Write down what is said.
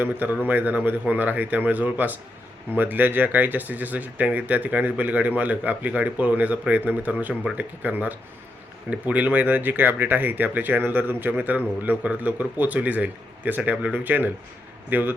मित्रांनो मैदानामध्ये होणार आहे. त्यामुळे जवळपास मधल्या ज्या काही जास्तीत जास्त शिट्ट्या आहेत त्या ठिकाणी बैलगाडी मालक आपली गाडी पळवण्याचा प्रयत्न मित्रांनो 100% करणार. आणि पुढील मैदानात जे काही अपडेट आहे ते आपल्या चॅनलद्वारे तुमच्या मित्रांनो लवकरात लवकर पोहोचवली जाईल. त्यासाठी आपलं यूट्यूब चॅनल देवदत्त.